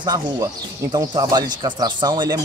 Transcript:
Na rua. Então o trabalho de castração ele é